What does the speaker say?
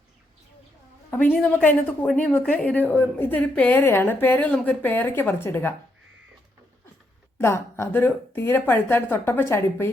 അപ്പോൾ ഇനി നമുക്ക് അതിനകത്ത് ഇനി നമുക്ക് ഇതൊരു പേരയാണ്. പേരയിൽ നമുക്കൊരു പേരയ്ക്ക പറിച്ചെടുക്കാം. ഇതാ അതൊരു തീരെ പഴുത്തായിട്ട് തൊട്ടപ്പോൾ ചാടിപ്പോയി.